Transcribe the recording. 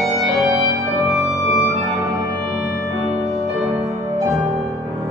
(no speech)